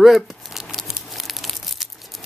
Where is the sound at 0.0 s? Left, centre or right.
Centre.